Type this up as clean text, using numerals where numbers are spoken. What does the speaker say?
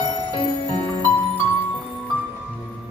(no speech)